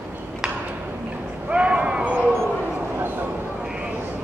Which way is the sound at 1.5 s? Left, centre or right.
Centre.